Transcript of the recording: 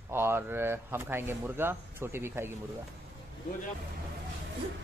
और हम खाएंगे मुर्गा, छोटी भी खाएगी मुर्गा।